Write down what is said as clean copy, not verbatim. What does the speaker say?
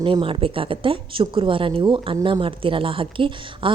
ಮಾಡಬೇಕಾಗತ್ತೆ. ಶುಕ್ರವಾರ ನೀವು ಅನ್ನ ಮಾಡ್ತೀರಲ್ಲ ಅಕ್ಕಿ, ಆ.